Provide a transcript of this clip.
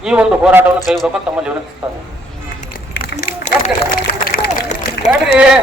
ಈ ಒಂದು ಹೋರಾಟವನ್ನು ಕೈಬಿಡಬೇಕು ತಮ್ಮಲ್ಲಿ ವಿನಂತಿಸ್ತಾರೆ.